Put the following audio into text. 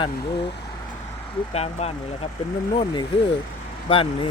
านอยู่ กลางบ้านนี่แหละครับ เป็นโนนๆนี่คือบ้านนี